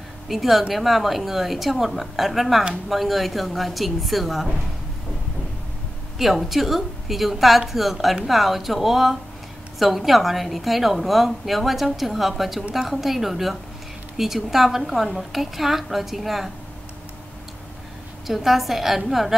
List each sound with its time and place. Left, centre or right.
0.3 s a woman's voice: centre
6.1 s a woman's voice: centre
18.2 s a woman's voice: centre